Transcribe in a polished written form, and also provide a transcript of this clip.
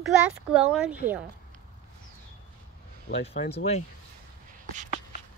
Grass grow on here? Life finds a way.